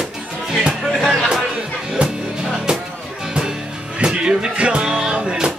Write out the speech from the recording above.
Hear me coming.